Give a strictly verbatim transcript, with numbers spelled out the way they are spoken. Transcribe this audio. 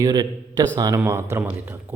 ഈ ഒരൊറ്റ സാധനം മാത്രം മതി കേട്ടോ.